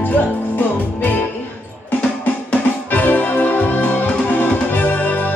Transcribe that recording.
Work for me.